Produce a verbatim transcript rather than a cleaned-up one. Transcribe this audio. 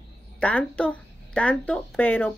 Tanto, tanto, pero.